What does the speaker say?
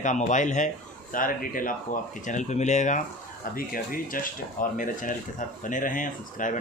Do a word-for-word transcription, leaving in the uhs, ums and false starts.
का मोबाइल है, सारे डिटेल आपको आपके चैनल पे मिलेगा अभी के अभी जस्ट। और मेरे चैनल के साथ बने रहें, सब्सक्राइब।